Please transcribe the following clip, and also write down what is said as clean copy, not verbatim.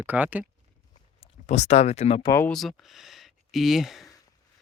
Чекати, поставити на паузу і.